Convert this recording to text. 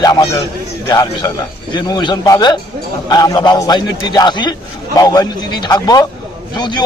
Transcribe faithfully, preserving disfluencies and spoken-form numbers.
আমাদের দেহার বিষয় না, যে নমিনেশন পাবে, আর আমরা বাবু ভাই নেতৃত্বে আসি, বাবু ভাই নেতৃত্বেই থাকবো। যদিও।